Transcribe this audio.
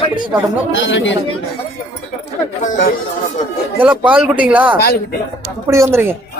அப்படியே காட்டோம்னா இதெல்லாம் பால் குட்டிங்களா? இப்படி வந்துருங்க.